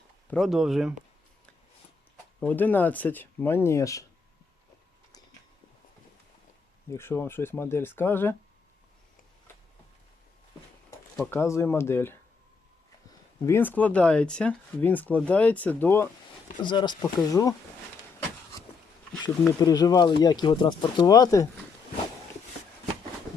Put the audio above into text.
Продовжуємо. 11. Манеж. Якщо вам щось модель скаже, показую модель. Він складається до. Зараз покажу, щоб не переживали, як його транспортувати.